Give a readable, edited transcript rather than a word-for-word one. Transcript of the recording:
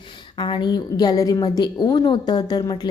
आणि गॅलरीमध्ये ऊन होतं, तर म्हटलं.